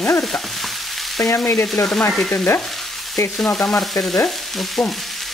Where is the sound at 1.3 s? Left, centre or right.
Left.